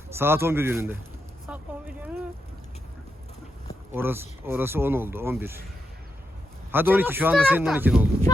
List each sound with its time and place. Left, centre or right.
0.2 s speech: centre
3.9 s speech: centre
6.7 s speech: centre